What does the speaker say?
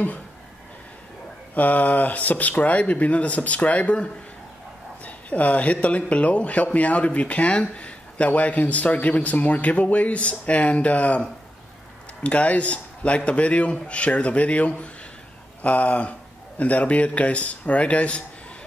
Subscribe if you're not a subscriber. Hit the link below. Help me out if you can. That way I can start giving some more giveaways. And guys, like the video, share the video. And that'll be it, guys. All right, guys.